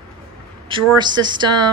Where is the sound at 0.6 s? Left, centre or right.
Centre.